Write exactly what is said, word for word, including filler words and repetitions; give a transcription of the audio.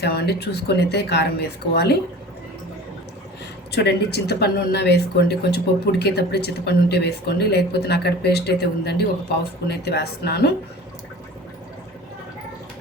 చూసుకొని అయితే కారం వేసుకోవాలి. చూడండి, చింతపండు ఉన్నా వేసుకోండి, కొంచెం పప్పు ఉడికేటప్పుడే చింతపండు ఉంటే వేసుకోండి, లేకపోతే నాకు అక్కడ పేస్ట్ అయితే ఉందండి, ఒక పావు స్పూన్ అయితే వేస్తున్నాను.